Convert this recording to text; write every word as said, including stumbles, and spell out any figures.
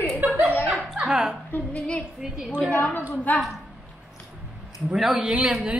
ꯍꯥ? ꯕꯣꯏꯅꯥꯎꯅ ꯒꯨꯟꯗꯥ꯫ ꯕꯣꯏꯅꯥꯎ ꯌꯦꯡ ꯂꯩꯔꯝꯖꯅꯤ।